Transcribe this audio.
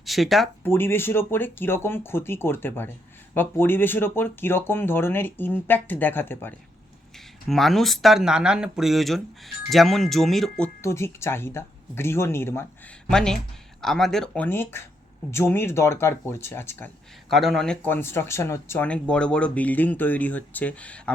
সেটা পরিবেশের ওপরে কীরকম ক্ষতি করতে পারে বা পরিবেশের ওপর কীরকম ধরনের ইম্প্যাক্ট দেখাতে পারে। মানুষ তার নানান প্রয়োজন, যেমন জমির অত্যধিক চাহিদা, গৃহ নির্মাণ, মানে আমাদের অনেক জমির দরকার পড়ছে আজকাল, কারণ অনেক কনস্ট্রাকশান হচ্ছে, অনেক বড় বড় বিল্ডিং তৈরি হচ্ছে।